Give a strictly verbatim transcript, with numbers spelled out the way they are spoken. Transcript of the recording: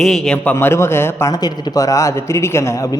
ஏய், என் ப மருமக பணத்தை எடுத்துட்டு போறா, அதை திருடிக்கங்க அப்படின்னு.